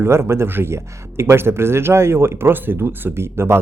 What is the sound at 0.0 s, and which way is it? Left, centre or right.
Speech, right.